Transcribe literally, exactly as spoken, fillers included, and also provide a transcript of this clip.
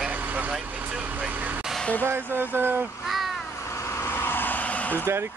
Back behind me too, right here. Say bye, Zozo. Is Daddy?